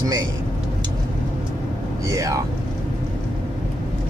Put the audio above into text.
Me. Yeah.